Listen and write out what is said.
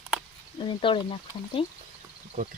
હવે તોડી નાખવાનું કઈ. કોથળી.